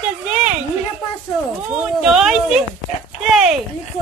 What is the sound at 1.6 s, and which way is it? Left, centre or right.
Speech, centre.